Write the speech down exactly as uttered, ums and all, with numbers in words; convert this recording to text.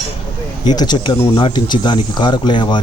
ఈత చెట్లను నాటించి దానికి కారకులైన వారి.